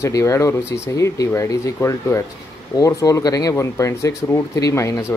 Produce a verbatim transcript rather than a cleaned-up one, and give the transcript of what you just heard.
से डिवाइड और उसी से ही divide is equal to h और सोल्व करेंगे one point six root three minus.